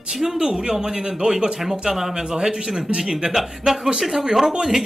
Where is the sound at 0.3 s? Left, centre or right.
Right.